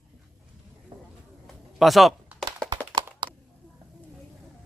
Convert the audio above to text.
Pasok.